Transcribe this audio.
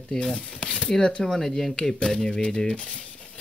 Téve. Illetve van egy ilyen képernyővédő.